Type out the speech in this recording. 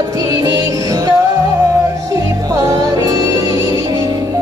Τη νύχτα έχει πάρει.